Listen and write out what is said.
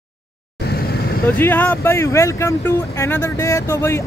तो जी हाँ भाई, welcome to another day. तो भाई।